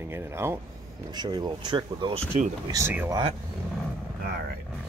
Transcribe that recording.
In and out. I'm going to show you a little trick with those two that we see a lot. All right.